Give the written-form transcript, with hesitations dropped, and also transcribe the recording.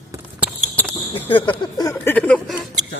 Ganun.